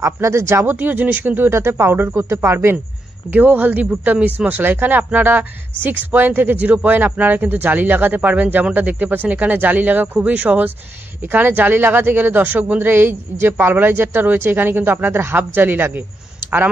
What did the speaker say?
আপনাদের যাবতীয় জিনিস কিন্তু এটাতে পাউডার করতে পারবেন। গেহু, হলদি, ভুট্টা, মিক্স মশলা। এখানে আপনারা 6 পয়েন্ট থেকে 0 পয়েন্ট আপনারা কিন্তু জালি লাগাতে পারবেন। যেমনটা দেখতে পাচ্ছেন এখানে জালি লাগা খুবই সহজ। এখানে জালি লাগাতে গেলে দর্শক বন্ধুরা এই যে পালভারাইজারটা রয়েছে এখানে কিন্তু আপনাদের হাফ জালি লাগে। আর